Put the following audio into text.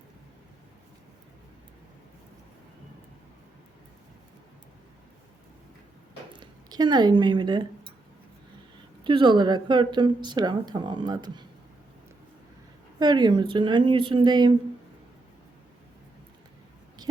Kenar ilmeğimi de düz olarak ördüm, sıramı tamamladım. Örgümüzün ön yüzündeyim.